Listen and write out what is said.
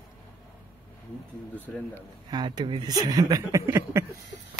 मी दुसऱ्यांदा आलो. हा, तुम्ही दुसऱ्यांदा.